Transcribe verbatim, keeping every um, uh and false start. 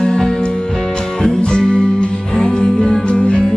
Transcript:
굳이 아니라고.